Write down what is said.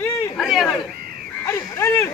Hari Hari.